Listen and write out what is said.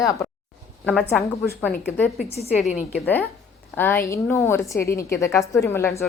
அப்புறம் நம்ம சங்கு புஷ்பம் நிற்குது, பிச்சி செடி நிற்குது, இன்னும் ஒரு செடி நிற்கிது, கஸ்தூரி முல்லைன்னு.